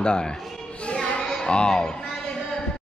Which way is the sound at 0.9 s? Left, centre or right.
Left.